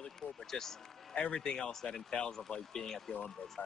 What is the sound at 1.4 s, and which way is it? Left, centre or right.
Speech, centre.